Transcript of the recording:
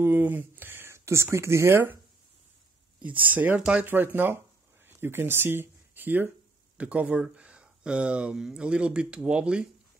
To squeak the air. It's airtight right now. You can see here the cover a little bit wobbly.